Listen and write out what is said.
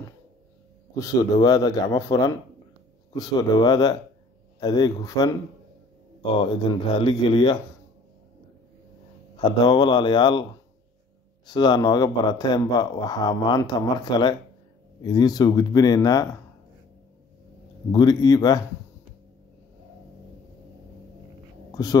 Kusoo dhowaada gacmo furan, kusoo dhowaada adeeg hufan oo idin raaligeliya. Haddaba walaalayaal, sidaa nooga barateenba, waxaa maanta mar kale idiin soo gudbinaynaa guri iib ah. Kusoo.